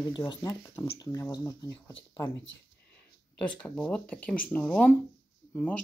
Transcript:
Видео снять, потому что у меня, возможно, не хватит памяти. То есть, как бы вот таким шнуром можно.